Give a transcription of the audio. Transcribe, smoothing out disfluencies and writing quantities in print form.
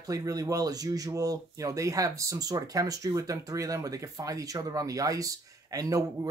Played really well as usual. You know, they have some sort of chemistry with them, three of them, where they can find each other on the ice and know